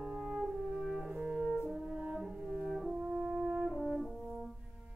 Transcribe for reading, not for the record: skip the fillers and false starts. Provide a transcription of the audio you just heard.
(no speech)